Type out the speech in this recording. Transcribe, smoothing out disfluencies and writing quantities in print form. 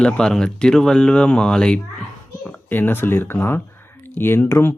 இதில் பாருங்கள், திருவள்ளுவ மாலை என்ன சொல்லியிருக்குன்னா, என்றும்.